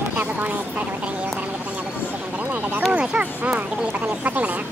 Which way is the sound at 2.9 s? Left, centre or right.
Centre.